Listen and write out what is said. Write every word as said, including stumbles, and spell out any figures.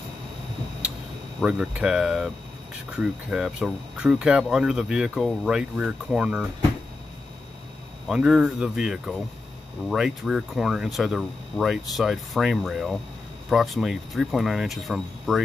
Regular cab, crew cab. So crew cab under the vehicle, right rear corner. Under the vehicle, right rear corner inside the right side frame rail, approximately three point nine inches from brake.